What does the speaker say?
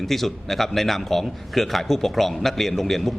ที่สุดนะครับในนามของเครือข่ายผู้ปกครองนักเรียนโรงเรียนมุก